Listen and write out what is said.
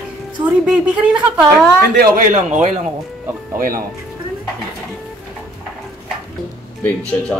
Sorry, baby. Kanina ka pa. Ay, hindi, okay lang. Okay lang ako. Okay lang ako. Sige, sige. Babe, siya.